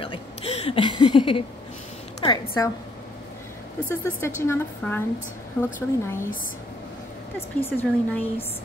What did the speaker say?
Really. All right, so this is the stitching on the front. It looks really nice. This piece is really nice.